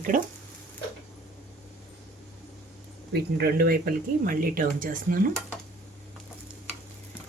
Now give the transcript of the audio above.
ఇక్కడ వీటిని రెండు వైపులకి మళ్ళీ టర్న్ చేస్తున్నాను.